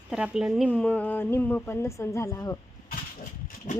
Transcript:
तर आपलं निम्म निम्म पण नसन झालं हो.